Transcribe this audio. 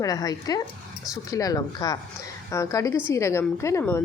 மிளகாய்க்கு சுக்கிலா லொங்கா, கடுகு சீரகம்க்கு நம்ம.